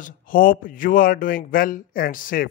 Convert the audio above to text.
Hope you are doing well and safe.